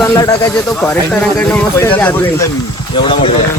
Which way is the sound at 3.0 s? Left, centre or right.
Left.